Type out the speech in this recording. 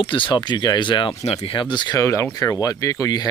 Hope this helped you guys out. Now, if you have this code, I don't care what vehicle you